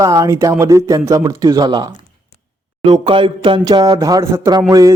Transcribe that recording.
आणि त्यामध्ये त्यांचा मृत्यू झाला. लोकायुक्तांच्या धाडसत्रामुळे.